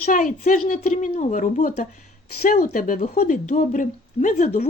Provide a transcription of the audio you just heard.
Це ж не термінова робота. Все у тебе виходить добре. Ми задоволені.